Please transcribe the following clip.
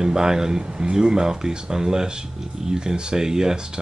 Buying a new mouthpiece unless you can say yes to